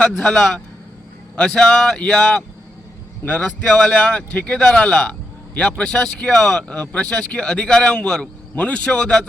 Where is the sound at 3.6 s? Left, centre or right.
Centre.